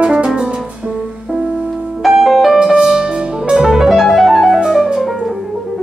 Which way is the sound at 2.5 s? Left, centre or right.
Centre.